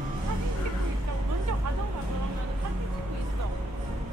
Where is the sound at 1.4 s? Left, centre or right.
Right.